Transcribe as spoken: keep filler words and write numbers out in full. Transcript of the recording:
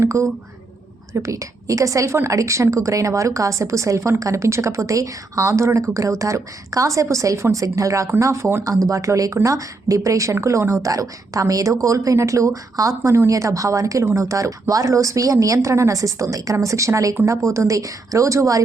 కు రిపీట్. ఇక cell phone అడిక్షన్కు గురైన వారు కాసేపు సెల్ ఫోన్ కనిపించకపోతే ఆందోళనకు గురవుతారు. కాసేపు cell phone signal రాకున్నా, ఫోన్ అందుబాటులో లేకున్నా డిప్రెషన్కు లోనవుతారు. తామేదో కోల్పోయినట్లు ఆత్మన్యూన్యత భావానికి లోనవుతారు. వారిలో స్వీయ నియంత్రణ నశిస్తుంది. క్రమశిక్షణ లేకుండా పోతుంది. రోజువారీ.